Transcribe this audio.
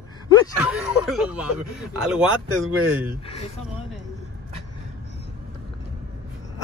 No mames. Al guates, güey. Esa madre.